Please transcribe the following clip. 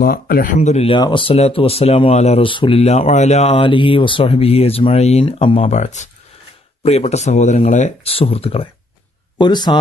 അൽഹംദുലില്ലാ വസ്സലാത്തു വസ്സലാമു അലാ റസൂലില്ലാ വഅലാ ആലിഹി വസ്വഹ്ബിഹി അജ്മഈൻ, അമ്മാ ബഅദ്. പ്രിയപ്പെട്ട സഹോദരങ്ങളെ, സുഹൃത്തുക്കളെ, ഒരു